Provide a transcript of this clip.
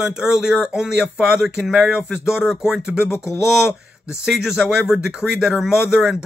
Learned earlier, only a father can marry off his daughter according to biblical law. The sages, however, decreed that her mother and